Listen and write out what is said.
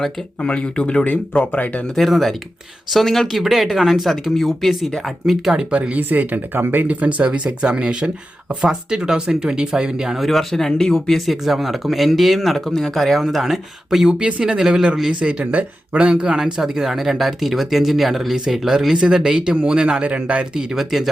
നമ്മൾ യൂട്യൂബിലൂടെയും പ്രോപ്പറായിട്ട് തന്നെ തരുന്നതായിരിക്കും. സോ നിങ്ങൾക്ക് ഇവിടെയായിട്ട് കാണാൻ സാധിക്കും, UPSCയുടെ അഡ്മിറ്റ് കാർഡ് ഇപ്പോൾ റിലീസ് ചെയ്തിട്ടുണ്ട്. Combined Defence Service Examination first 2025-ന്റെയാണ്. ഒരു വർഷം രണ്ട് UPSC exam നടക്കും, NDAയും നടക്കും, നിങ്ങൾക്ക് അറിയാവുന്നതാണ്. അപ്പോൾ UPSCന്റെ നിലവിൽ റിലീസ് ചെയ്തിട്ടുണ്ട്. ഇവിടെ നിങ്ങൾക്ക് കാണാൻ സാധിക്കുന്നതാണ്, 2025-ന്റെയാണ് റിലീസ് ചെയ്തിട്ടുള്ളത്. റിലീസ് ചെയ്ത ഡേറ്റ് 3/4/2025.